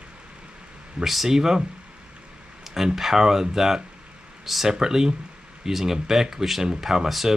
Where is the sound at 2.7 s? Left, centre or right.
Centre.